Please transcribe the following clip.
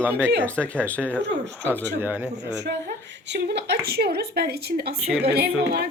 Beklersek her şey Kurur, çok çabuk hazır yani. kurur. Evet. Şimdi bunu açıyoruz. Ben içinde asıl önemli Kirli su. olan